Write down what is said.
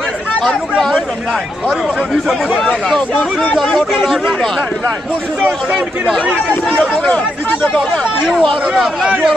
Are you blind? Are you Muslim? No, Muslims are not allowed to lie. Muslims are not allowed to lie. It's in the Quran. It's in the Quran. You are allowed. You are.